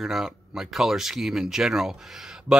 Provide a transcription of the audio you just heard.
Out my color scheme in general. But